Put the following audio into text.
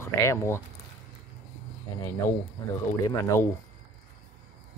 Rẻ mua. Cái này nu, nó được ưu điểm là nu.